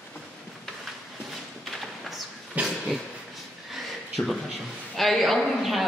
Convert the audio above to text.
It's your profession. I only have.